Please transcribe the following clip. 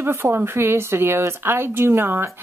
Before in previous videos, I do not